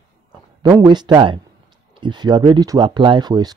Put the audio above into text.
Don't waste time. If you are ready to apply for a